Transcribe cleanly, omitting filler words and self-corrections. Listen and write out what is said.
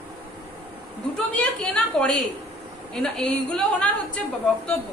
দুটো বিয়ে কে না করে, এইগুলো ওনার হচ্ছে বক্তব্য।